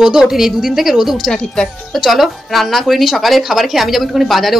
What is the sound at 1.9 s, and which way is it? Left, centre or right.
A woman's voice, centre.